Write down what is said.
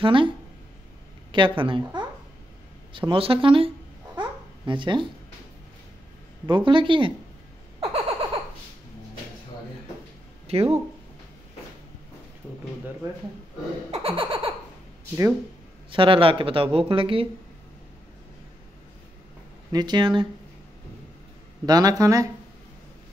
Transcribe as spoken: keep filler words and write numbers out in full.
खाना है? क्या खाना है? समोसा खाना है? अच्छा, भूख लगी है? क्यों? छोटू उधर बैठा। क्यों? सारा ला के बताओ, भूख लगी है? नीचे आना है, दाना खाना है?